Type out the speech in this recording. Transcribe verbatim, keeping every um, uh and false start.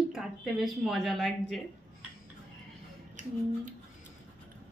কাটতে বেশ মজা লাগছে।